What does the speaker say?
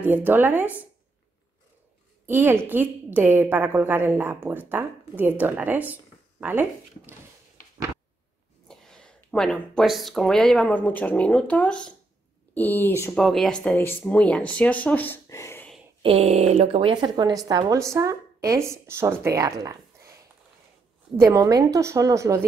10 dólares. Y el kit para colgar en la puerta, 10 dólares, ¿vale? Bueno, pues como ya llevamos muchos minutos y supongo que ya estaréis muy ansiosos, lo que voy a hacer con esta bolsa es sortearla. De momento solo os lo